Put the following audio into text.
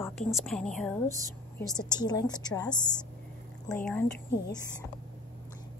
Stockings, pantyhose. Here's the tea-length dress, layer underneath.